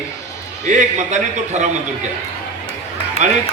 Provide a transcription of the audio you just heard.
एक मताने तो ठराव मंजूर केला आणि.